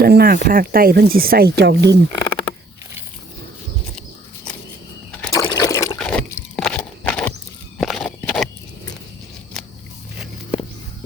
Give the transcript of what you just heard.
ส่วนมากภาคใต้เพิ่นสิใส่จอกดิน